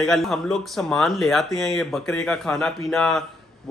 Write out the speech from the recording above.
हम लोग सामान ले आते हैं, ये बकरे का खाना पीना।